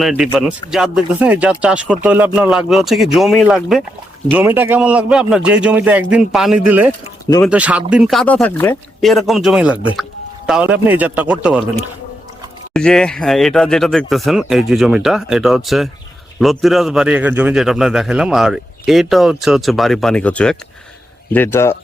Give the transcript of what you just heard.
Difference. জাত দেখতেছেন, এই জাত চাষ করতে হলে আপনার লাগবে হচ্ছে কি জমি লাগবে। জমিটা কেমন লাগবে? আপনার যেই জমিতে একদিন পানি দিলে জমিতে 7 দিন কাদা থাকবে, এরকম জমি লাগবে, তাহলে আপনি এই জাতটা করতে পারবেন। যে এটা যেটা দেখতেছেন, এই যে জমিটা, এটা হচ্ছে লতিরাজ বাড়ি একের জমি, যেটা আপনার দেখাইলাম। আর এটা হচ্ছে বাড়ি পানি কচু এক, যেটা।